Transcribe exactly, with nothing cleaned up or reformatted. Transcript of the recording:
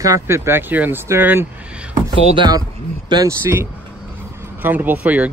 Cockpit back here in the stern, fold out bench seat, comfortable for your